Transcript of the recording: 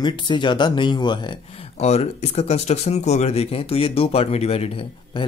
Limit से ज़्यादा नहीं हुआ है। और इसका कंस्ट्रक्शन को अगर देखें तो ये दो पार्ट में डिवाइडेड है।